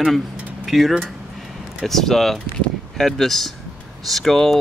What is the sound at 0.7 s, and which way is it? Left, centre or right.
Speech, centre.